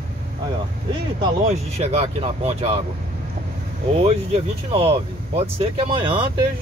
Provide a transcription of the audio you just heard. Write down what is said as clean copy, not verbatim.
Aí, ó. Ih, tá longe de chegar aqui na ponte a água. Hoje, dia 29. Pode ser que amanhã esteja.